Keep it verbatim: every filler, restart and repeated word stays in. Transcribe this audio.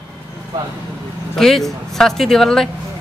কি শাস্তি দিবার লাই।